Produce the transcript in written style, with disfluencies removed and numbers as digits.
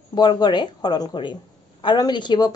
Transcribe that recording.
বৰ্গৰে হৰণ কৰিম। আৰু আমি লিখিব।